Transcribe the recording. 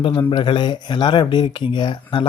நண்பர்களே, எல்லாரும் எப்படி இருக்கீங்க? நல்லா.